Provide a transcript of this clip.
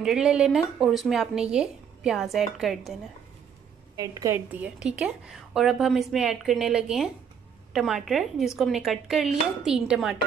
ले लेना है और उसमें आपने ये प्याज ऐड कर देना है, ऐड कर दिया, ठीक है। और अब हम इसमें ऐड करने लगे हैं टमाटर, जिसको हमने कट कर लिया, 3 टमाटर।